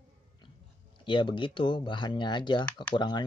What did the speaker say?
Ya begitu, bahannya aja kekurangannya.